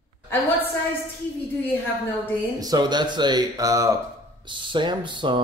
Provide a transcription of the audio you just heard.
And what size TV do you have now, Dane? So that's a Samsung.